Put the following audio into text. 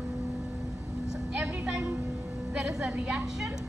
So every time there is a reaction,